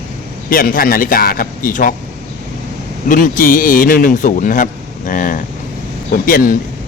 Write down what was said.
เปลี่ยนแท่นนาฬิกาครับ G-Shock รุ่น GA 110นะครับ ผมเปลี่ยน